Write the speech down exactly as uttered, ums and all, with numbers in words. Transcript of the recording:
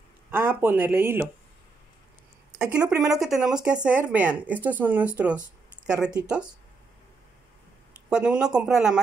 a ponerle hilo. Aquí lo primero que tenemos que hacer, vean, estos son nuestros carretitos. Cuando uno compra la máquina,